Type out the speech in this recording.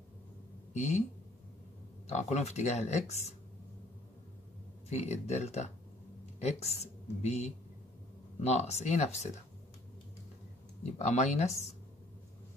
E، طبعا كلهم في اتجاه ال X، في ال delta X B ناقص A نفس ده، يبقى minus.